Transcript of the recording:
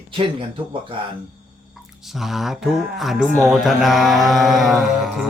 เช่นกันทุกประการ สาธุอนุโมทนา